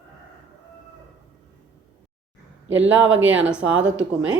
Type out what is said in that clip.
எல்லா வகையான சாதத்துக்குமே.